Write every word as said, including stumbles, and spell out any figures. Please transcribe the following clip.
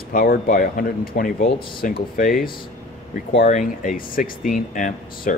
Powered by a hundred and twenty volts single phase, requiring a sixteen amp service.